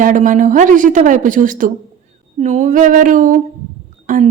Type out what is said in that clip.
మనోహర్ రిషిత వైపు చూస్తూ. నువ్వెవరు?